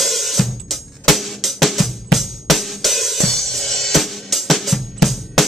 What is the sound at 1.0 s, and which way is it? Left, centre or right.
Drum, centre.